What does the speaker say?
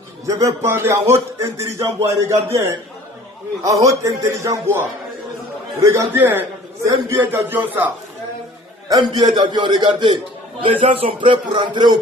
Je vais parler en haute intelligent voix, regardez, hein. En haute intelligent voix. Regardez, hein. C'est un billet d'avion ça. Un billet d'avion, regardez. Les gens sont prêts pour rentrer au